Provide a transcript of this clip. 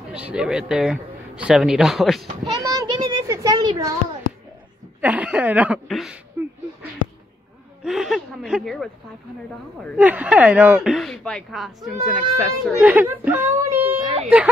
See right there, $70. Hey Mom, give me this at $70. I know. Come in here with $500. I know. We buy costumes and accessories. Pony.